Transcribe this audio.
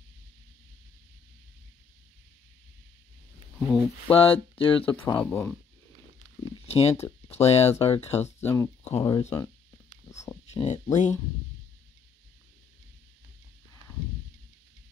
But there's a problem. We can't play as our custom cars, unfortunately.